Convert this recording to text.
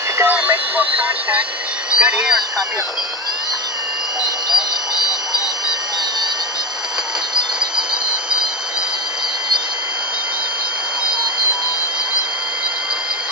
You go and make more contact. Good hearing from you.